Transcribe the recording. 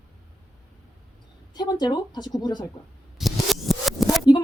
세 번째로 다시 구부려서 할 거야. 이건.